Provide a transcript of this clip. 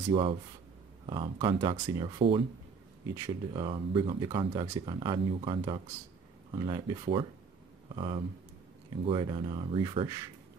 You have contacts in your phone. It should bring up the contacts. You can add new contacts unlike before. You can go ahead and refresh.